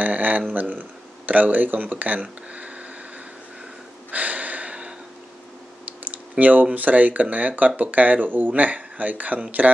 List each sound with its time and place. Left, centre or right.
0.0 s speech: right
2.2 s a sound: right
4.1 s breathing: right
5.9 s speech: right